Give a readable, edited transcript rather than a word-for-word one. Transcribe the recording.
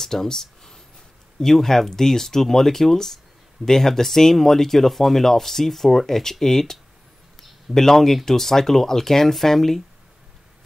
Systems. You have these two molecules. They have the same molecular formula of C4H8 belonging to cycloalkane family.